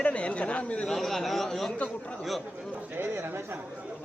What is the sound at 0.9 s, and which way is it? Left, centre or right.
Speech, centre.